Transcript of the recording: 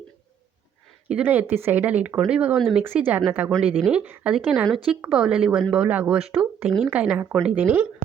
ಇದನ್ನು ಎತ್ತಿ ಸೈಡಲ್ಲಿ ಇಟ್ಕೊಂಡು ಇವಾಗ ಒಂದು ಮಿಕ್ಸಿ ಜಾರನ್ನ ತಗೊಂಡಿದ್ದೀನಿ. ಅದಕ್ಕೆ ನಾನು ಚಿಕ್ಕ ಬೌಲಲ್ಲಿ ಒಂದು ಬೌಲ್ ಆಗುವಷ್ಟು ತೆಂಗಿನಕಾಯಿನ ಹಾಕ್ಕೊಂಡಿದ್ದೀನಿ.